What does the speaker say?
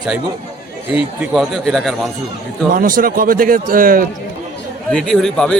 চাইবো এইটি করাতে এলাকার মানুষের উপকৃত হবে। মানুষেরা কবে থেকে রেডি হলেই পাবে।